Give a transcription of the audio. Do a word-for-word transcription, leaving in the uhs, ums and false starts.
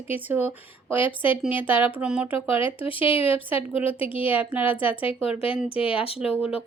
কিছু ওয়েবসাইট নিয়ে তারা প্রমোটও করে। তো সেই ওয়েবসাইটগুলোতে গিয়ে আপনারা যাচাই করবেন যে আসলে ওগুলো।